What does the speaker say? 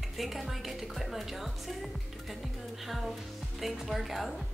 I think I might get to quit my job soon, depending on how things work out.